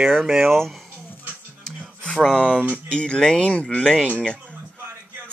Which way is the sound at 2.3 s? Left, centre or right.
Left.